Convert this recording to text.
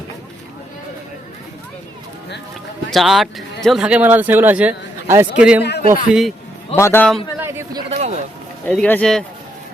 চাট যেগুলো থাকে মেলাতে সেগুলো আছে, ice cream, coffee, বাদাম এদিকে আছে।